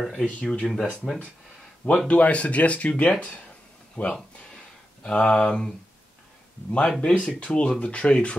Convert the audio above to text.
A huge investment. What do I suggest you get? Well, my basic tools of the trade for